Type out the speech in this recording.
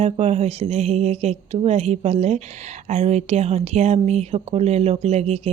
কৰা হৈছিলে, সেয়ে কেকটো আহি পালে। আৰু এতিয়া সন্ধিয়া আমি সকলোৱে লগ লাগি।